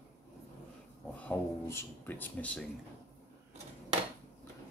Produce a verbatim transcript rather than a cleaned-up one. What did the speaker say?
or holes or bits missing.